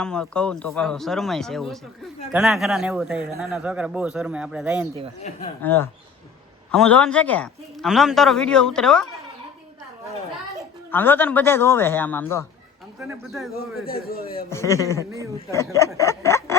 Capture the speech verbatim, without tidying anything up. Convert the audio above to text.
આમ કહું ને તો પાછો શરમાય છે એવું છે. ઘણા ખરા ને એવું થાય છે, નાના છોકરા બહુ શરમાય. આપણે જઈએ ને તેવા. હા. હમું જોવાનું છે કે આમ તો આમ તારો વિડીયો ઉતરે હો. આમ તો તને બધા જોવે છે આમ આમ તો. આમ તને બધા જોવે છે. નહીં ઉતારે.